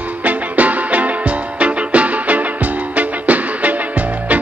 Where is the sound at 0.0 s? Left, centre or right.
Right.